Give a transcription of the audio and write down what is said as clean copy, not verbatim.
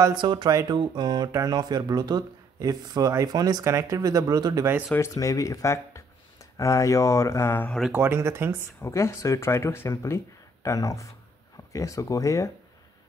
Also try to turn off your Bluetooth. If iPhone is connected with the Bluetooth device, so it's maybe affect your recording the things. Okay, so you try to simply turn off. Okay, so go here.